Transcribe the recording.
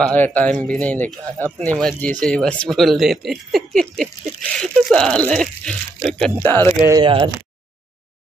Time भी नहीं लिखा है, अपनी मर्जी से ही बस बोल देते। साले कंटाल गए यार।